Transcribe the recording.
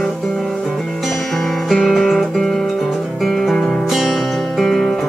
(no speech)